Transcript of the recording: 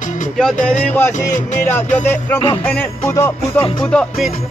Yo te digo así, mira, yo te rompo en el puto, puto, puto beat.